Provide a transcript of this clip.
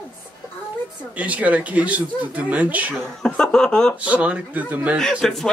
He's got a case of the dementia. Sonic the Demented. That's why.